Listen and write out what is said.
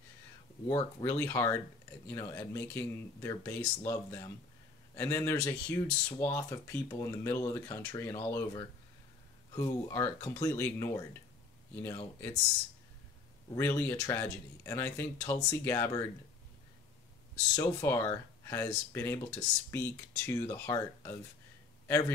work really hard, at making their base love them. And then there's a huge swath of people in the middle of the country and all over who are completely ignored. It's really a tragedy. And I think Tulsi Gabbard so far has been able to speak to the heart of every